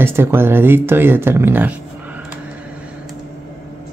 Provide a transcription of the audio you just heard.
Este cuadradito y determinar.